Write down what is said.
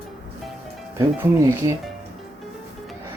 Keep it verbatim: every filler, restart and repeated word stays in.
배고프면 얘기해.